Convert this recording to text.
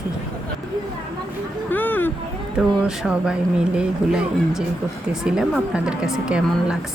তো সবাই মিলে এগুলা এনজয় করতেছিলাম। আপনাদের কাছে কেমন লাগছে?